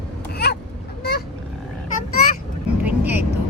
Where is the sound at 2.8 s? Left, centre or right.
Centre.